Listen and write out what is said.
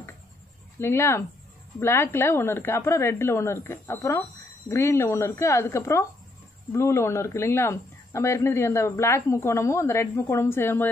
இல்லைங்களா? பிளாக்கில் ஒன்று இருக்குது, அப்புறம் ரெட்டில் ஒன்று இருக்குது, அப்புறம் க்ரீனில் ஒன்று இருக்குது, அதுக்கப்புறம் ப்ளூவில் ஒன்று இருக்குது இல்லைங்களா? நம்ம ஏற்கனவே தெரியும், அந்த பிளாக் முக்கோணமும் அந்த ரெட் முக்கோணமும் சேரும்போது.